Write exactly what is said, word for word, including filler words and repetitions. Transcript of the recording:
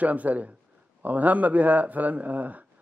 أمثالها، ومن هم بها فلم.